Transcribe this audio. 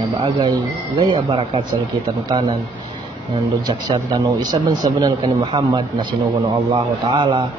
Ba a gay, gay a barakat sa lekitanu tanan. Endu edsaksian tanu i saben-sabenal kani Muhammad na sinugu nu Allahu Ta'ala,